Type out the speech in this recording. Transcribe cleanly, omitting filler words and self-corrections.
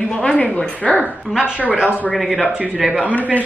You want one? He was like, sure. I'm not sure what else we're gonna get up to today, but I'm gonna finish